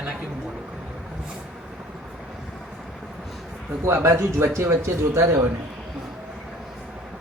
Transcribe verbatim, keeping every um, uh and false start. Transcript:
એના કેવું મોઢું? લોકો આ બાજુ જ વચ્ચે વચ્ચે જોતા રહેવાનું.